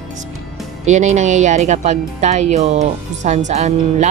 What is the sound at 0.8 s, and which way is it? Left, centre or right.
Speech, right.